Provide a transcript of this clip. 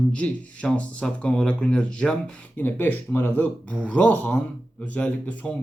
İkinci şanslı safkan olarak önereceğim. Yine 5 numaralı Burahan özellikle son